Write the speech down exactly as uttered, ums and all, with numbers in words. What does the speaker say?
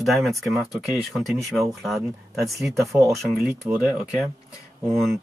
Diamonds gemacht, okay, ich konnte ihn nicht mehr hochladen, da das Lied davor auch schon geleakt wurde, okay. Und